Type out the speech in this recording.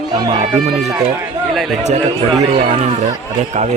ನಮ್ಮ ಅಭಿಮನ್ಯು ಜೊತೆ ಹೆಜ್ಜೆ ಹಾಕಕ್ಕೆ ರೆಡಿ ಇರುವ ಆನೆ ಅಂದರೆ ಅದೇ ಕಾವೇರಿ.